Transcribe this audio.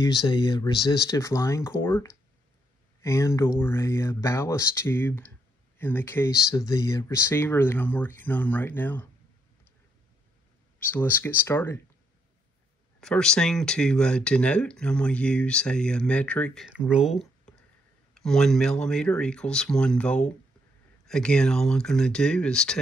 Use a resistive line cord and or a ballast tube in the case of the receiver that I'm working on right now. So let's get started. First thing to denote, I'm going to use a metric rule. 1 millimeter equals 1 volt. Again, all I'm going to do is